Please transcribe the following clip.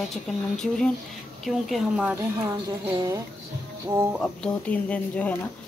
Chicken Manchurian, क्योंकि हमारे यहाँ जो है वो अब 2-3 दिन जो है ना।